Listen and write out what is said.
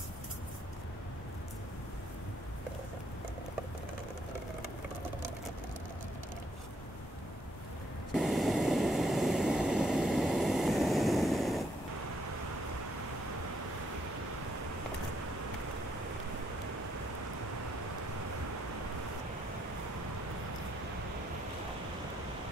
(no speech)